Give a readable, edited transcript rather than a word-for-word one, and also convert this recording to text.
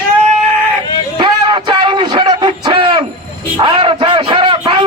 কেউ চাইনি সেটা দিচ্ছেন। আর যা সারা।